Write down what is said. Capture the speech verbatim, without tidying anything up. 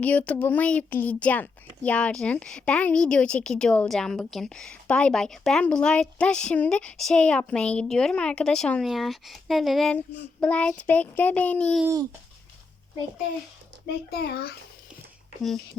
YouTube'uma yükleyeceğim yarın. Ben video çekici olacağım bugün. Bay bay. Ben Blight'la şimdi şey yapmaya gidiyorum. Arkadaş olmaya. La la la. Blight, bekle beni. Bekle. Bekle ya.